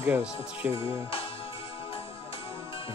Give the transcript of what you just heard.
Gaz od ciebie.